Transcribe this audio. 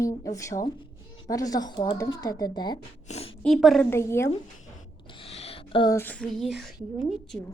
Все. Тепер заходимо в ТТД і передаємо своїх юнітів.